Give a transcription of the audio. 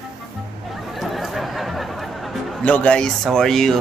Hello guys, how are you?